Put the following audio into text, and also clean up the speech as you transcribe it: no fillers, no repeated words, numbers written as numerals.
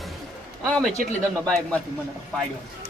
આમે ચેટલી દમનો બાઈક માંથી મને પાડ્યો.